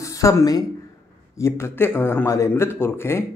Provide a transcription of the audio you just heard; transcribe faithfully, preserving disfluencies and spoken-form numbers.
सब में ये प्रत्येक हमारे मृत पुरखे।